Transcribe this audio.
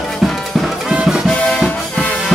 (no speech)